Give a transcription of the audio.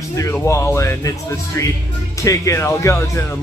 Through the wall and into the street, kicking all guns in the.